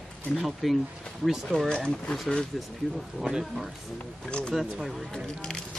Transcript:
In helping restore and preserve this beautiful rainforest. So that's why we're here.